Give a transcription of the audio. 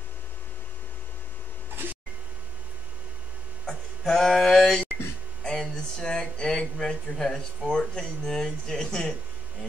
Hey! And the sack egg maker has 14 eggs in it.